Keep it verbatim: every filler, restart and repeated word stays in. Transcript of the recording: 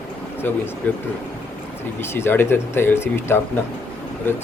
Sub inspector Shri BC Jadeja તથા LCB સ્ટાફના ફરજ.